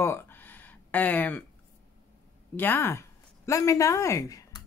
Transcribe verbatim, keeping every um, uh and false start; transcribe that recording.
But, um, yeah, let me know.